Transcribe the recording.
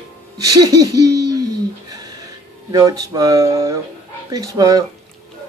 Not smile. Big smile.